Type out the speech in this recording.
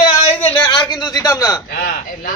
এই যে আর কিন্তু দিতাম না।